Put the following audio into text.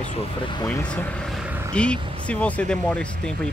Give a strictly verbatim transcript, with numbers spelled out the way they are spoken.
Sua frequência. E se você demora esse tempo aí.